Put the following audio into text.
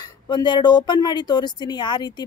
ಒಂದೆರಡು ಓಪನ್ ಮಾಡಿ ತೋರಿಸ್ತೀನಿ ಯಾವ ರೀತಿ.